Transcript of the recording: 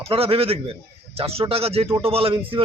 আপনারা ভেবে দেখবেন, 400 টাকা যে টোটোওয়ালা মিউনিসিপ্যালিটি।